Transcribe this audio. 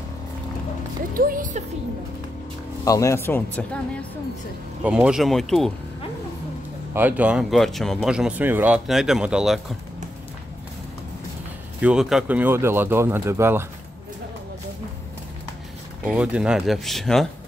E, tu je isto fino. Ali nema sunce. Da, nema sunce. Pa možemo i tu. Ajmo na sunce. Ajde, ajmo, gor ćemo, možemo se mi vratiti, ne idemo daleko. Joj, kako mi je ovdje ladovna debela. Debela ladovna. Ovdje je najljepše, a?